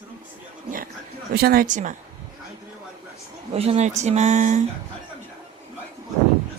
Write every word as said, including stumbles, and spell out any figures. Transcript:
야, 로션 핥지 마. 로션 핥지 마.